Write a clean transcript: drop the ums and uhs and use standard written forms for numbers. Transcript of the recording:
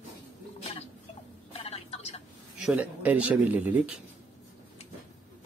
Şöyle erişebilirlik.